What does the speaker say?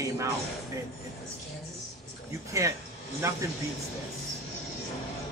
Came out. You can't, nothing beats this.